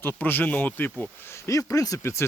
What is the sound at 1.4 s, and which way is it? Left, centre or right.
Speech, left.